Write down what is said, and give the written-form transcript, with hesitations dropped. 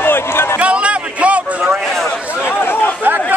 You got 11, coach. For the Rams. Back.